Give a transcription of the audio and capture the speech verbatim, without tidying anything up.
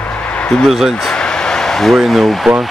Тут лежать воїни УПА.